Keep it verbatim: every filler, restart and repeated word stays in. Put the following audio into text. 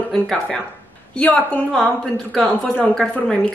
În cafea. Eu acum nu am, pentru că am fost la un Carrefour mai mic.